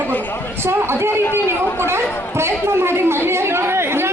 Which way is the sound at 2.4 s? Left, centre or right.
Right.